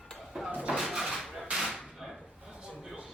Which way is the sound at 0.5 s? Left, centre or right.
Right.